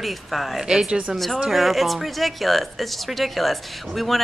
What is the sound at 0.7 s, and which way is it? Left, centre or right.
Speech, centre.